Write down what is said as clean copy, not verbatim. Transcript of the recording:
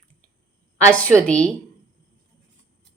Aswathy.